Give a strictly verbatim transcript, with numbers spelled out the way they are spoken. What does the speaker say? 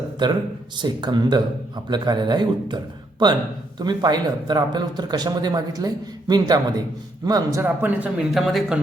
सत्तर सेकंद आपलं काय आलेलं आहे उत्तर. पण तुम्ही पाहिलं तर आपल्याला उत्तर कशामध्ये मागितलं आहे? मिनिटामध्ये. मग जर आपण याचं मिनिटामध्ये.